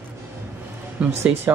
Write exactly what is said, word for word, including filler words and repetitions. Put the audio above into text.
Não sei se